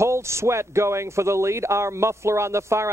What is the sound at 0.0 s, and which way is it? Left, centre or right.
Speech, right.